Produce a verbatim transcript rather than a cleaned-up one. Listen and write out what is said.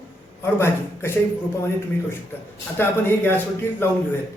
और भाजी कशाही रूपामध्ये तुम्ही करू शकता. आता आपण हे गॅसवरती लावून घेऊयात.